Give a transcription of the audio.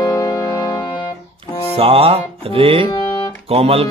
सा रे कोमल।